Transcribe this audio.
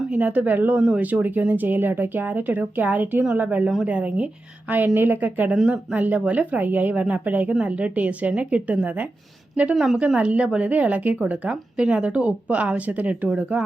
ഇതിനകത്ത് വെള്ളമൊന്നും ഒഴിച്ചു കൊടുക്കുകയൊന്നും ചെയ്യില്ല കേട്ടോ. ക്യാരറ്റ് എടുക്കും, ക്യാരറ്റിൽ നിന്നുള്ള വെള്ളം കൂടി ഇറങ്ങി ആ എണ്ണയിലൊക്കെ കിടന്ന് നല്ലപോലെ ഫ്രൈ ആയി വരണം. അപ്പോഴേക്കും നല്ലൊരു ടേസ്റ്റ് തന്നെ കിട്ടുന്നത്. എന്നിട്ട് നമുക്ക് നല്ലപോലെ ഇത് ഇളക്കി കൊടുക്കാം. പിന്നെ അതോട്ട് ഉപ്പ് ആവശ്യത്തിന് ഇട്ട് കൊടുക്കുക.